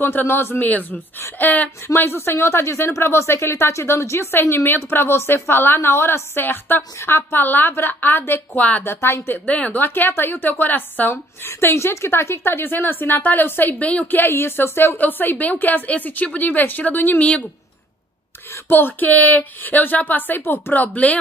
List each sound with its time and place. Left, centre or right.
0.0 s a woman's voice: left
2.0 s a woman's voice: left
9.0 s speech: left
9.5 s a woman's voice: left
9.8 s a woman's voice: left
13.8 s a woman's voice: left
14.2 s a woman's voice: left
17.2 s a woman's voice: left
18.5 s a woman's voice: left